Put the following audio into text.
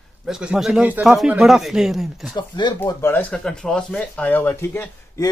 मैं इसको जितना खींचता माशाल्लाह काफ़ी बड़ा फ्लेयर है इनका। इसका फ्लेयर बहुत बड़ा है, इसका कंट्रास्ट में आया हुआ है, ठीक है। ये।